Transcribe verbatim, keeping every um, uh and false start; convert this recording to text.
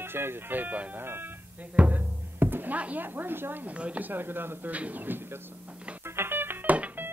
Change the tape by now. Think they did? Not yet. We're enjoying this. No, I just had to go down to thirtieth Street to get some.